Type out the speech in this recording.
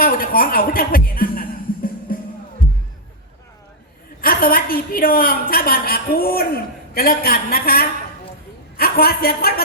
เจะของเอาก็จะพ่อใหญ่นั่นล่ะ อ่ะสวัสดีพี่น้องชาวบ้านอาคุณกันแล้วกันนะคะ อ่ะขอเสียงคน